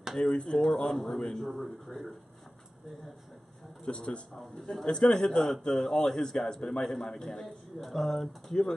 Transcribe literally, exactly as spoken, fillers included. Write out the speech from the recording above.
A O E four on Ruin. Just to, it's gonna hit the, the all of his guys, but it might hit my mechanic. Uh, do you have a